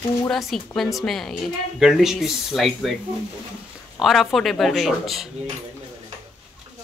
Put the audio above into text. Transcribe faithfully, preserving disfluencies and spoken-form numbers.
पूरा सीक्वेंस में है ये। Girlish piece, light weight. और अफोर्डेबल रेंज।